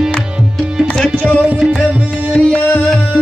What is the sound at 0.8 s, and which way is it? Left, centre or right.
Tabla, centre.